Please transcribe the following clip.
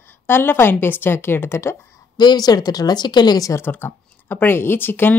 നല്ല ഫൈൻ പേസ്റ്റാക്കി എടുത്തിട്ട് വേവിച്ചെടുത്തിട്ടുള്ള ചിക്കനിലേക്ക് ചേർത്ത് കൊടുക്കാം. അപ്പോഴേ ഈ ചിക്കൻ.